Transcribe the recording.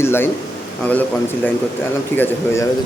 Line. আমাকে বললো conceal line করতে, বললাম ঠিক আছে হয়ে যাবে। তো।